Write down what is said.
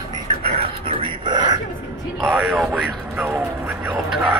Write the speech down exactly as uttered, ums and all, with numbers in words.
Sneak past the Reaper. I always know when your time.